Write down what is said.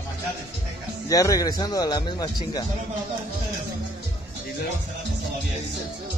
Ya regresando a la misma chinga. Y luego se la pasado bien.